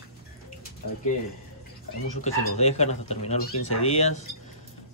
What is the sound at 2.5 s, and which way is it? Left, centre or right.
Speech, left.